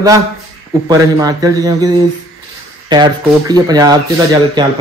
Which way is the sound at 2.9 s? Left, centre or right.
Centre.